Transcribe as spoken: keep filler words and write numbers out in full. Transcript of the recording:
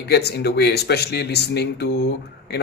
It gets in the way, especially listening to you know.